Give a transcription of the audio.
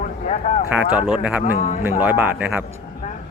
ค่าจอดรถนะครับ100 บาทนะครับ